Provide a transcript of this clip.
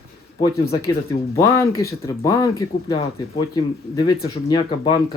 Потім закидати у банки, ще треба банки купляти, потім дивитися, щоб ніяка банка.